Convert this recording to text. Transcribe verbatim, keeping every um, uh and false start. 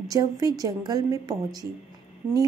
जब वे जंगल में पहुंची।